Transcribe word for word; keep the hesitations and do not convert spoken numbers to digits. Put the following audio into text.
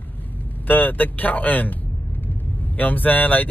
The, the counting. You know what I'm saying? Like,